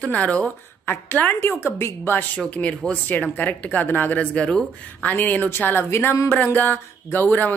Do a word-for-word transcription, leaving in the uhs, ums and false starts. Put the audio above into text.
చేస్తున్నారో అట్లాంటి ఒక బిగ్ బాస్ షోకి మీరు హోస్ట్ చేయడం కరెక్ట్ కాదు నాగరాజ్ గారు అని నేను చాలా వినమ్రంగా గౌరవం.